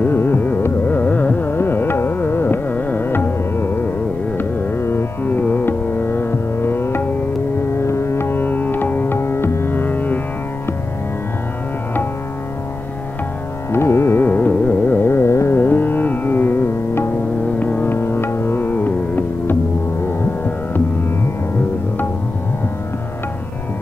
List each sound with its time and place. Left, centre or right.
0.0 s carnatic music: left
4.4 s music: left
13.7 s carnatic music: left
17.6 s music: left